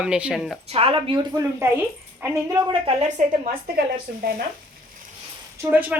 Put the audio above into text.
Combination లో. చాలా beautiful ఉంటాయి. అండ్ ఇందులో కూడా కలర్స్ అయితే మస్త్ కలర్స్ ఉంటాయి మ్యామ్, చూడొచ్చు.